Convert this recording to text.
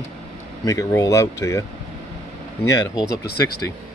Make it roll out to you. And yeah, it holds up to 60.